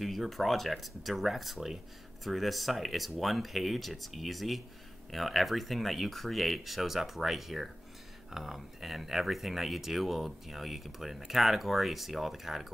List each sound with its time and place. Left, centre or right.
0.0 s speech: centre